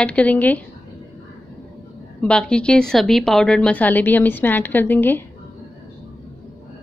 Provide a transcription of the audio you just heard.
Add करेंगे। बाकी के सभी पाउडर्ड मसाले भी हम इसमें ऐड कर देंगे।